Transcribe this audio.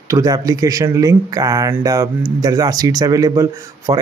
through the application link, and there are seats available for